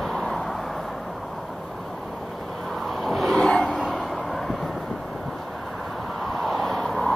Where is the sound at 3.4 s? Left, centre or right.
Centre.